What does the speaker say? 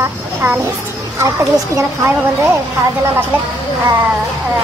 Next আরেকটা জিনিস কি যেন খাওয়াবো বন্ধু, খাওয়ার জন্য আমরা আসলে।